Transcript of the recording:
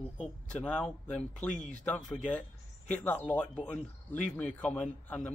Up to now, then please don't forget, hit that like button, leave me a comment, and the